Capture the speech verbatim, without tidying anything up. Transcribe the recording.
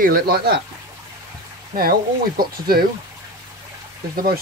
Peel it like that. Now all we've got to do is the most